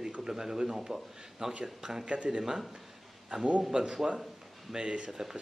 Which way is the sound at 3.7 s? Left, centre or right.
Centre.